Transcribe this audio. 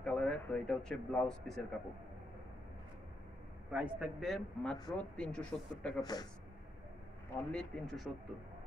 কালারের। তো এটা হচ্ছে ব্লাউজ পিসের কাপড়। প্রাইস থাকবে মাত্র 370 টাকা প্রাইস, অনলি 370।